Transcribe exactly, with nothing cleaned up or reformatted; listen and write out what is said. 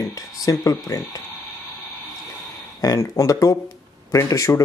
Simple print. And on the top, printer should